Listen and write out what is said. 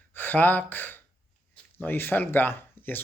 Hak, no i felga jest.